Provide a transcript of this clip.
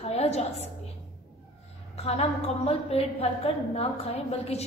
खाया जा सके। खाना मुकम्मल पेट भर कर ना खाएं, बल्कि।